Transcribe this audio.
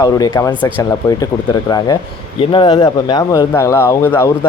அவருடைய கமெண்ட் செக்ஷனில் போயிட்டு கொடுத்துருக்குறாங்க. என்னடா அது, அப்போ மேம் இருந்தாங்களா, அவங்க அவர் தான்.